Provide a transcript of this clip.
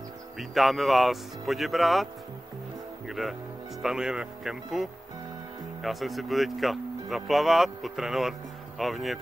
Vítáme vás v Poděbrad, kde stanujeme v kempu. Já jsem si byl teďka zaplavat, potrénovat hlavně.